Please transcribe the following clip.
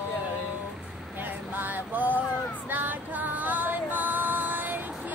Hear my words that I might.